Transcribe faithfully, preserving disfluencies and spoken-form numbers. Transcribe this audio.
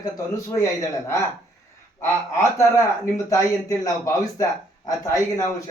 ಅನುಸೂಯ ಇದ್ದಾಳಲ್ಲ, ಆ ಆ ಥರ ನಿಮ್ಮ ತಾಯಿ ಅಂತೇಳಿ ನಾವು ಭಾವಿಸ್ತಾ ಆ ತಾಯಿಗೆ ನಾವು.